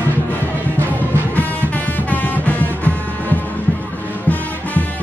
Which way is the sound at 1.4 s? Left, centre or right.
Left.